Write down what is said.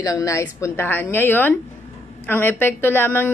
Silang nais puntahan ngayon. Ang epekto lamang.